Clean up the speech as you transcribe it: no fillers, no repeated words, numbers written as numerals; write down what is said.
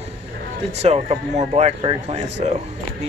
Did sell a couple more blackberry plants though.